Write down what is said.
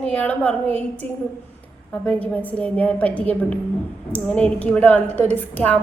ഇയാളും പറഞ്ഞു 80. അപ്പോൾ എനിക്ക് മനസ്സിലായി ഞാൻ പറ്റിക്കപ്പെട്ടു. അങ്ങനെ എനിക്കിവിടെ വന്നിട്ടൊരു സ്കാം.